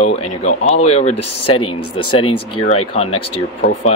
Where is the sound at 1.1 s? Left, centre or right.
Left.